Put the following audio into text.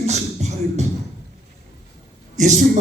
78%. 예수.